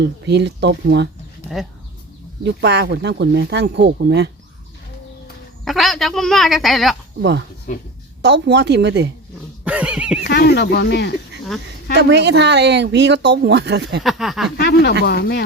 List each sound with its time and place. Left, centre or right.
0.0 s speech: right
2.4 s speech: right
5.6 s speech: centre
7.2 s speech: right
9.6 s speech: centre
10.2 s speech: left
11.9 s speech: right
14.0 s speech: centre
14.6 s speech: left